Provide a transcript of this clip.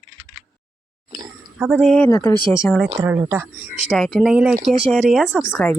അപ്പോൾ ഇതേ ഇന്നത്തെ വിശേഷങ്ങൾ ഇത്രയുള്ളൂ കേട്ടോ. ഇഷ്ടമായിട്ടുണ്ടെങ്കിൽ ലൈക്ക് ചെയ്യുക, ഷെയർ ചെയ്യുക, സബ്സ്ക്രൈബ്.